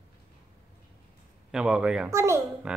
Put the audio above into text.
Yang Bapak pegang. Kuning.